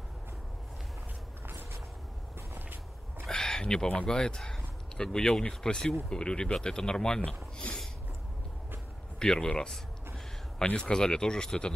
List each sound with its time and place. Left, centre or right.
2.5 s vehicle: right
3.3 s a sound: centre
3.9 s speech: centre
9.2 s speech: centre